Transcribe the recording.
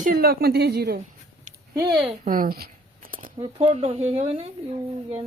शिल्लक मध्ये हे झिरो हे. फोड हे हे होय ना UN.